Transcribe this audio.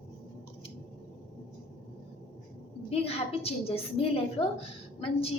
Big happy changes. మీ లైఫ్లో మంచి.